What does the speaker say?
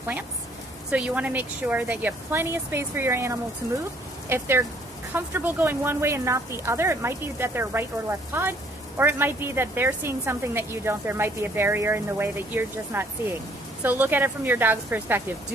Plants. So you want to make sure that you have plenty of space for your animal to move. If they're comfortable going one way and not the other, it might be that they're right or left pawed, or it might be that they're seeing something that you don't. There might be a barrier in the way that you're just not seeing. So look at it from your dog's perspective.